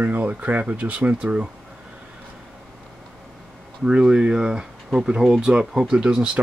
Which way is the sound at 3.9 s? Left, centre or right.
Centre.